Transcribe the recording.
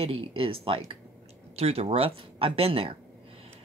is like through the roof. I've been there.